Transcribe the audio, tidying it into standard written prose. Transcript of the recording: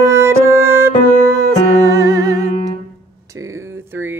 10,000. 2, 3.